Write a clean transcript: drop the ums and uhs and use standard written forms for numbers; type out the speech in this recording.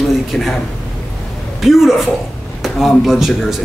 Really can have beautiful blood sugars.